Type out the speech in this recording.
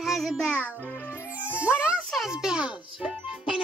Has a bell. What else has bells? An